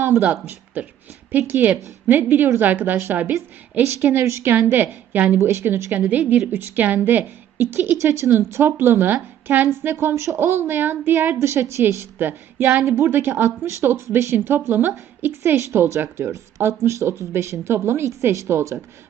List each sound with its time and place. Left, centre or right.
0.0 s speech: right
0.3 s a woman's voice: right
4.5 s a woman's voice: right
5.4 s a woman's voice: right
5.6 s a woman's voice: right
8.3 s a woman's voice: right
11.3 s a woman's voice: right
16.6 s a woman's voice: right